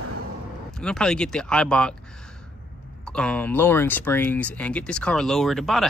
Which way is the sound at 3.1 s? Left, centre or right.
Centre.